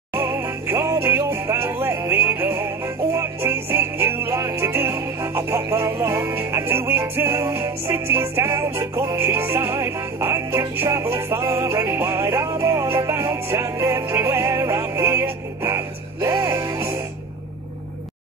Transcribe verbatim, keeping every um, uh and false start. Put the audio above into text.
Call me up and let me know, what is it you like to do? I'll pop along and do it too. Cities, towns and countryside, I can travel far and wide. I'm all about and everywhere. I'm here and there.